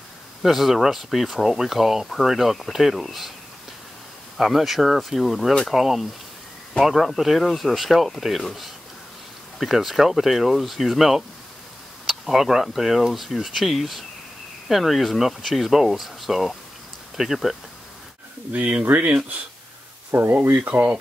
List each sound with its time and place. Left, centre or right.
0.4 s speech: centre
4.4 s speech: centre
18.5 s speech: right
20.1 s speech: right